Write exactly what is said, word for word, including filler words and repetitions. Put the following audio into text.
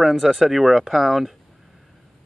Friends, I said you were a pound.